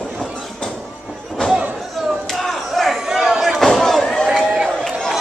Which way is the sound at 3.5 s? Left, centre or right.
Centre.